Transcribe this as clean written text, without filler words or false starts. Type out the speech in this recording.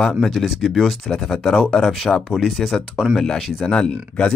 መጅሊስ ግቢ ውስጥ ስለተፈጠረው ረብሻ ፖሊስ የሰጠውን ምላሽ ይዘናል።